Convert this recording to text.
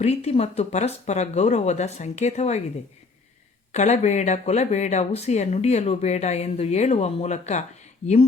ಪ್ರೀತಿ ಮತ್ತು ಪರಸ್ಪರ ಗೌರವದ ಸಂಕೇತವಾಗಿದೆ. ಕಳಬೇಡ, ಕೊಲಬೇಡ, ಹುಸಿಯ ನುಡಿಯಲು ಬೇಡ ಎಂದು ಹೇಳುವ ಮೂಲಕ.